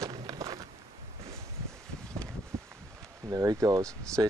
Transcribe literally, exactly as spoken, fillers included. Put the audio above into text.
And there he goes. Safe.